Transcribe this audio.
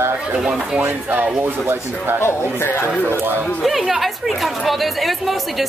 At one point, what was it like in the pack leading for a while? Yeah, I was pretty comfortable. It was mostly just